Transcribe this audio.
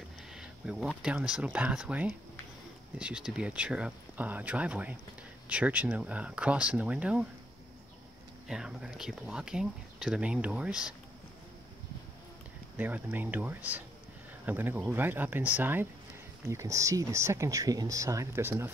We walk down this little pathway. This used to be a driveway. Church in the cross in the window. And we're going to keep walking to the main doors. There are the main doors. I'm going to go right up inside. You can see the second tree inside if there's enough.